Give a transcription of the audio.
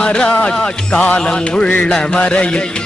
காலம் உள்ள வரையில்.